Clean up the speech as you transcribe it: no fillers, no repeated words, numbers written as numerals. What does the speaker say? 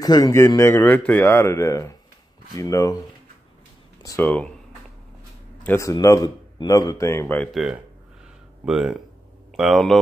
Couldn't get Negrete out of there, you know. So that's another thing right there. But I don't know.